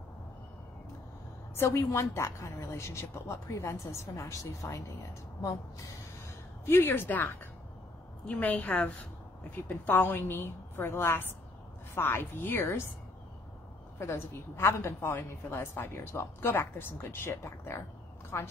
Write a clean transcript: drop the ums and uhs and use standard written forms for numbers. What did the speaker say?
So we want that kind of relationship, but what prevents us from actually finding it? Well, a few years back, you may have, if you've been following me for the last 5 years, for those of you who haven't been following me for the last 5 years, well, go back. There's some good shit back there.